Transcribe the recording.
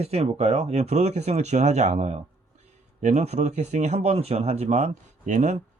Casting을 볼까요? 얘는 broadcasting을 지원하지 않아요. 얘는 broadcasting이 한 번 지원하지만 얘는